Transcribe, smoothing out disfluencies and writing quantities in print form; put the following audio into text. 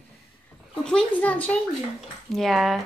The queen's not changing. Yeah.